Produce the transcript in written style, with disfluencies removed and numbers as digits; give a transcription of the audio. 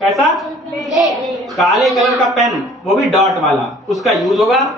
कैसा? काले कलर का पेन, वो भी डॉट वाला, उसका यूज होगा।